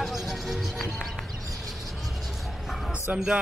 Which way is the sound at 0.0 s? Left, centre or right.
Centre.